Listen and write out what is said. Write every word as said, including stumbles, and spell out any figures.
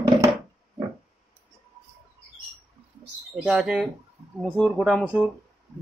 এটা আছে মুসুর, গোটা মুসুর।